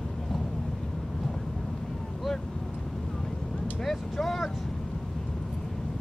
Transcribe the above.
Clear. Advance the charge.